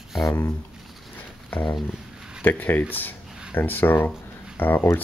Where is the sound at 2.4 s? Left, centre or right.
Left.